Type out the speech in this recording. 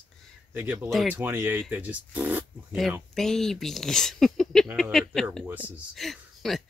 They get below 28, they just, you They're know. Babies. No, they're wusses.